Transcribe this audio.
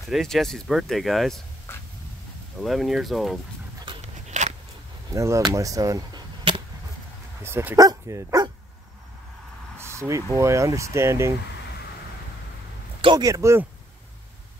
Today's Jesse's birthday, guys. 11 years old. And I love my son. He's such a good kid. Sweet boy, understanding. Go get it, Blue.